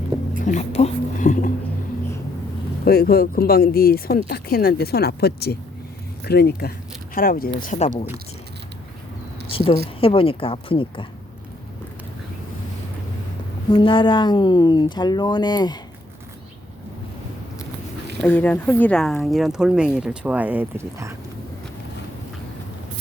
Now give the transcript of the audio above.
손 아파? 금방 네 손 딱 했는데 손 아팠지? 그러니까 할아버지를 쳐다보고 있지. 지도 해보니까 아프니까. 누나랑 잘 노네. 이런 흙이랑 이런 돌멩이를 좋아해 애들이 다.